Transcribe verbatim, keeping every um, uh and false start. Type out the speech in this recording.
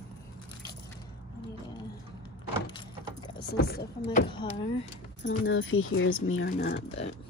I need to grab some stuff from my car. I don't know if he hears me or not, but.